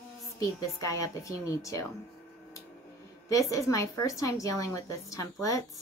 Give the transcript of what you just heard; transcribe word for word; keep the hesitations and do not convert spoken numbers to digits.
Speed this guy up if you need to. This is my first time dealing with this template.